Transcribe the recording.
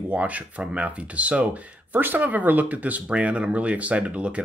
Watch from Mathey Tissot. First time I've ever looked at this brand, and I'm really excited to look at